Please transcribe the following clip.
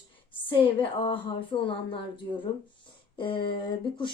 S ve A harfi olanlar diyorum. Bir kuş.